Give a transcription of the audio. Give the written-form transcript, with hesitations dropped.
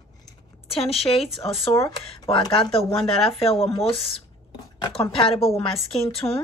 10 shades or so, but I got the one that I felt were most compatible with my skin tone.